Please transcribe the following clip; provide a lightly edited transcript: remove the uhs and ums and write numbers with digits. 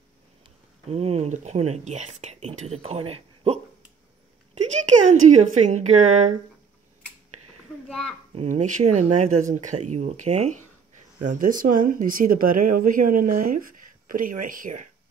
The corner. Yes, get into the corner. Oh, did you get onto your finger? Yeah. Make sure the knife doesn't cut you, okay? Now this one, you see the butter over here on the knife? Put it right here.